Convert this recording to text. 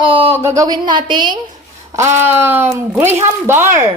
Gagawin nating Graham bar.